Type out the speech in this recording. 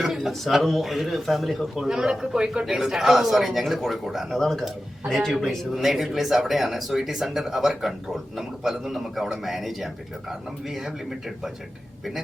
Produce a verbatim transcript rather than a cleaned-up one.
സാറും ഇവര് ഫാമിലി നമ്മളൊക്കെ കോഴിക്കോട് based ആണ്. ഞങ്ങൾ ആ സോറി, ഞങ്ങൾ കോഴിക്കോടാണ്. അതാണ് കാരണം, native place. Native place അവിടെയാണ്. So it is under our control. നമുക്ക് പലതും നമുക്ക് അവിടെ മാനേജ് ചെയ്യാൻ പറ്റില്ല, കാരണം we have limited budget. പിന്നെ.